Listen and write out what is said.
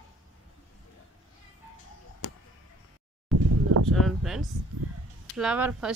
చూడండి friends, flower first.